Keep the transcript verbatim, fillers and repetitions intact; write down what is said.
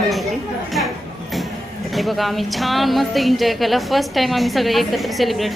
हे बघा, आम्ही छान मस्त एन्जॉय केला. फर्स्ट टाईम आम्ही सगळे एकत्र सेलिब्रेट.